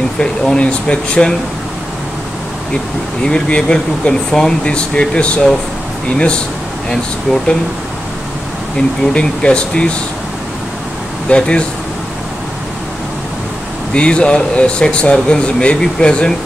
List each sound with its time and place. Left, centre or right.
0.2 s speech: centre
2.7 s speech: centre
8.7 s speech: centre
11.2 s speech: centre
13.9 s speech: centre